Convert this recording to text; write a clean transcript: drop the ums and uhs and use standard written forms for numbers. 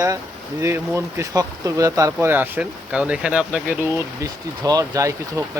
নিজের মনকে শক্ত করে তারপরে আসেন, কারণ এখানে আপনাকে রোদ, বৃষ্টি, ঝড় যাই কিছু হোক না।